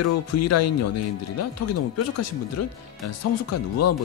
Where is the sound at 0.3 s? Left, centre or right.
Left.